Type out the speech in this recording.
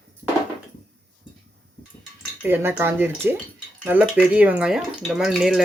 இப்போ எண்ணெய் காஞ்சிருச்சு. நல்லா பெரிய வெங்காயம் இந்த மாதிரி நீள.